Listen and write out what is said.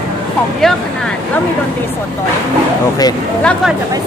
ของเยอะขนาด แล้วมีดนตรีสดตวย โอเค แล้วก่อนจะไป